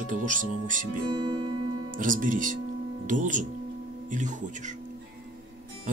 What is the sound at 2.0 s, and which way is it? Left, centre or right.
Speech, right.